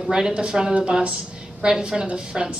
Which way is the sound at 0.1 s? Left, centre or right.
Right.